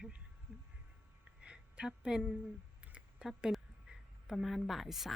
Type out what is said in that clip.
ถ้าเป็นประมาณบ่าย